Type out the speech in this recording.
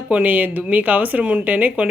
కొనేయద్దు, మీకు అవసరం ఉంటేనే కొని.